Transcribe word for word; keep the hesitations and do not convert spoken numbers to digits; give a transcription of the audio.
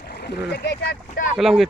Kalam gate.